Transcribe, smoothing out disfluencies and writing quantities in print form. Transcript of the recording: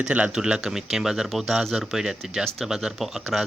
येथे लाल तुरीला कमीत कमी बाजारभाव 10,000 रुपये, जास्तीत जास्त बाजारभाव 11.